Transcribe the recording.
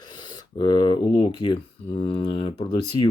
Уловки продавців.